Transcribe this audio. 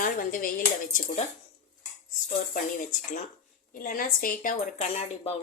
நாள் வந்து வெயிலில் வச்சு கூட ஸ்டோர் பண்ணி வச்சுக்கலாம். இல்லைன்னா ஸ்ட்ரெயிட்டாக ஒரு கண்ணாடி பவுல்.